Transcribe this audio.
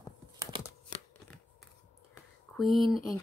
Queen and